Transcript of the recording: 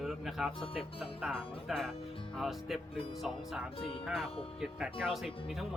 นะครับ step ต่างๆ ตั้งแต่step 1 2 3 4 5 6 7 8 9 10 มีทั้งหมด